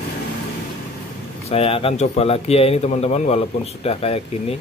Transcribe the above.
Saya akan coba lagi ya ini teman-teman, walaupun sudah kayak gini.